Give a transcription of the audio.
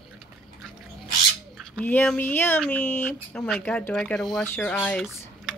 Yummy, yummy. Oh my God, do I gotta wash your eyes?